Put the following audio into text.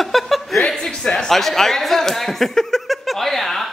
Great success. Great success. Oh yeah.